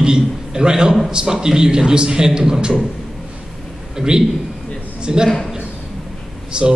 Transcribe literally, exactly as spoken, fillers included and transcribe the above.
V. And right now, smart T V, you can use hand to control. Agree? Yes. Seen that? Yeah. So.